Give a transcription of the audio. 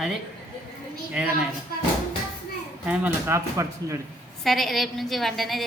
అది ఏదైనా కానీ మళ్ళీ డ్రాప్స్ పడుతుంది చూడు. సరే, రేపు నుంచి వంటనే.